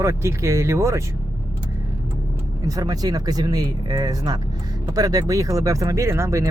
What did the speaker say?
Тільки ліворуч, інформаційно-вказівний знак. Попереду, якби їхали б автомобілі, нам би не